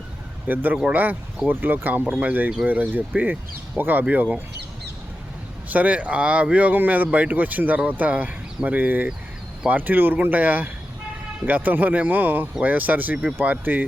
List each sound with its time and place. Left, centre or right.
0.4 s speech: right
5.7 s speech: right